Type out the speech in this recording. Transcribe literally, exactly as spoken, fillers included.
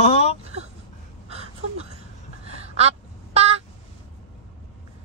어? 선물. 아빠.